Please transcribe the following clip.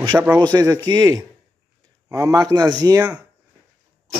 Vou mostrar pra vocês aqui uma maquinazinha.